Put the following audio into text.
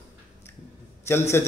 जल्द से।